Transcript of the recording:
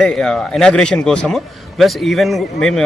Inauguration కోసము. Plus even మేము.